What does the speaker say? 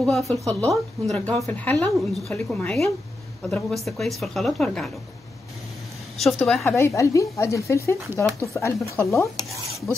بقى في الخلاط ونرجعه في الحلة، ونخليكم معايا اضربه بس كويس في الخلاط وارجع لكم. شفتوا بقى يا حبايب قلبي، ادي الفلفل ضربته في قلب الخلاط.